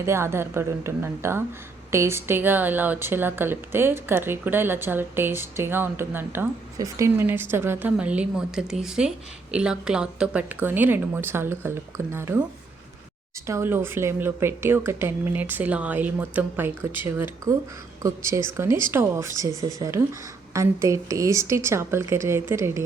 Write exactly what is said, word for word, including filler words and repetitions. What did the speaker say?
ఆధారపడి ఉంటుందంట. టేస్టీగా ఇలా వచ్చేలా కలిపితే కర్రీ కూడా ఇలా చాలా టేస్టీగా ఉంటుందంట. ఫిఫ్టీన్ మినిట్స్ తర్వాత మళ్ళీ మూత తీసి ఇలా క్లాత్తో పట్టుకొని రెండు మూడు సార్లు కలుపుకున్నారు. స్టవ్లో ఫ్లేమ్లో పెట్టి ఒక టెన్ మినిట్స్ ఇలా ఆయిల్ మొత్తం పైకి వచ్చే వరకు కుక్ చేసుకొని స్టవ్ ఆఫ్ చేసేసారు. అంతే, టేస్టీ చేపల కర్రీ అయితే రెడీ.